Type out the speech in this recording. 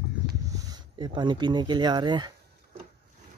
ये पानी पीने के लिए आ रहे हैं।